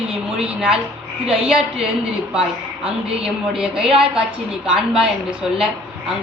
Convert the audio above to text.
நீ மூழ்கினால் திரு ஐயாற்றில் எழுந்திருப்பாய், அங்கு எம்முடைய கைலாய காட்சியை நீ காண்பாய் என்று சொல்ல.